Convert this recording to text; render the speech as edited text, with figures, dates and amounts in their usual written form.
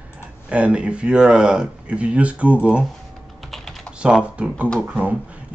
And if you use Google software, Google Chrome,